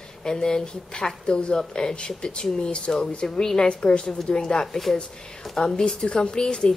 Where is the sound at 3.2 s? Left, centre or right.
Centre.